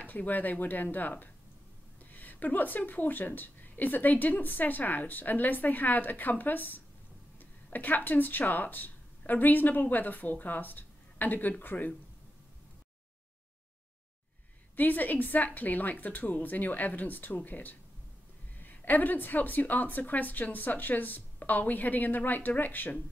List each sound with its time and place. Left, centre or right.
0.0 s a woman's voice: left
14.8 s a woman's voice: left